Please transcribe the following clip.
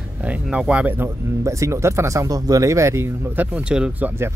Đấy, lau qua vệ sinh nội thất phát là xong thôi. Vừa lấy về thì nội thất còn chưa được dọn dẹp.